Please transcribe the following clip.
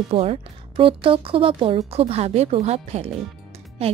উপর প্রত্যক্ষ বা পরোক্ষভাবে প্রভাব ফেলে।